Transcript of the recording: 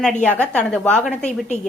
உடனடியாக தனது வாகனத்தை விட்டு